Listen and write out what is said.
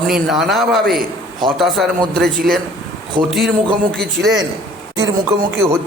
আপনি নানাভাবে হতাশার মধ্যে ছিলেন, ক্ষতির মুখোমুখি ছিলেন, ক্ষতির মুখোমুখি।